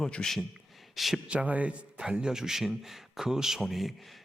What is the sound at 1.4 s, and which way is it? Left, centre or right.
Speech, right.